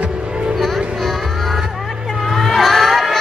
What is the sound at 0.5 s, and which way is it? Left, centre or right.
Music, centre.